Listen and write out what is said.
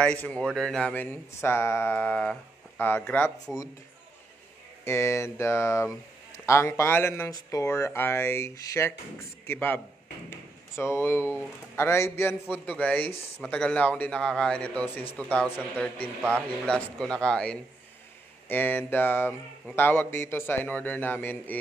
Guys, yung order namin sa Grab Food. And ang pangalan ng store ay Sheikh's Kebab. So, Arabian food to, guys. Matagal na akong di nakakain ito since 2013 pa, yung last ko nakain. And ang tawag dito sa in-order namin.